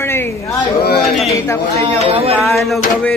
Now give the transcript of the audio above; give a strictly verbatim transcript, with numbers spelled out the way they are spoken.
Morning. So, pakita ko sa inyo kung paano gawin.